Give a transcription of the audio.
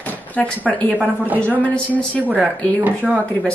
Εντάξει, οι επαναφορτιζόμενες είναι σίγουρα λίγο πιο ακριβές.